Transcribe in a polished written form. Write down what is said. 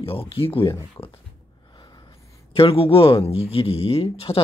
여기 구해놨거든. 결국은 이 길이 찾아.